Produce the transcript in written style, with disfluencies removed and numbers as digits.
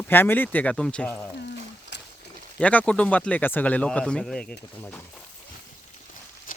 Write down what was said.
फॅमिलीत आहे का तुमचे? हा. एका कुटुंबातले का सगळे लोक तुम्ही? सगळे एक कुटुंबाचे.